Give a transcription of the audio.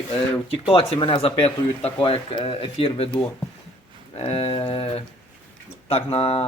В Тіктоці мене запитують тако, як ефір веду. Так на.